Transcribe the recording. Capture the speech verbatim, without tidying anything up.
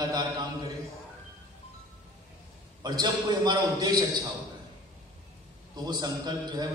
लगातार काम करें। और जब कोई हमारा उद्देश्य अच्छा होता है तो वो संकल्प जो है।